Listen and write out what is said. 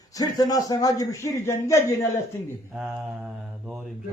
Sırtına aslan acı bir şiricenin gecine lesin dedi. Ha, doğruymuş.